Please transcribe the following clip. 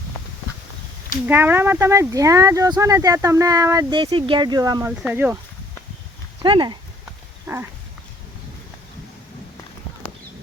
ગામડામાં તમે જ્યાં જોશો ને ત્યાં તમને આવા દેશી ગેટ જોવા મળશે. જો છે ને, હા.